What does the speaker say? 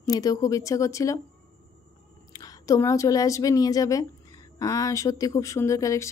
নিতেও খুব ইচ্ছা করছিল। তোমরাও চলে আসবে, নিয়ে যাবে। সত্যি খুব সুন্দর কালেকশন।